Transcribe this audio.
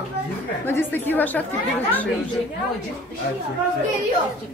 Но здесь такие лошадки привыкшие уже.